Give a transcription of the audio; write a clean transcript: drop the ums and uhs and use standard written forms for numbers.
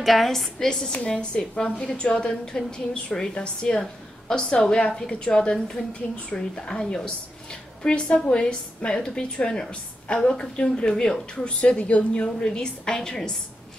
Guys, this is Nancy from PickJordan23.cn. Also, we are PickJordan23.ios. Please up with my YouTube channels. I will keep doing review to show you new release items.